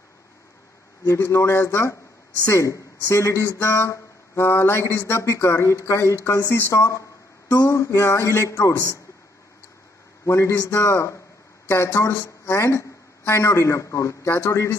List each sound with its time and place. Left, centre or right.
1.0 s speech: left
7.4 s speech: left
10.2 s a man's voice: left